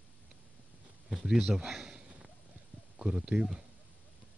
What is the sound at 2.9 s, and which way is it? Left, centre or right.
Speech, centre.